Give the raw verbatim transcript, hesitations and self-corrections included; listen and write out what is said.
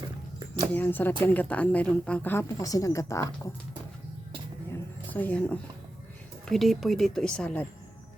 Ayan, sarap yan gataan. Mayroon pa. Kahapon kasi naggata ako. Ayan. So, yan oh. Pwede, pwede ito isalad.